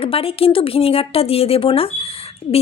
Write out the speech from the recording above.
একবারে কিন্তু ভিনিগারটা দিয়ে দেবো না।